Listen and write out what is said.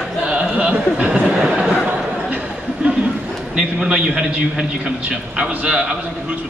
Nathan, what about you? How did you come to the show? I was in cahoots with